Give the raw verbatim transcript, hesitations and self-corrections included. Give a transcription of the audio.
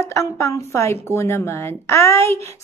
At ang pang five ko naman ay